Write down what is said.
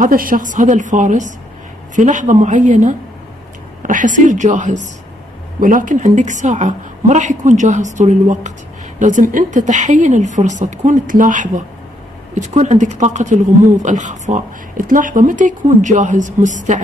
هذا الشخص، هذا الفارس، في لحظة معينة راح يصير جاهز، ولكن عندك ساعة، ما راح يكون جاهز طول الوقت. لازم أنت تحين الفرصة، تكون تلاحظه، تكون عندك طاقة الغموض، الخفاء، تلاحظه متى يكون جاهز مستعد.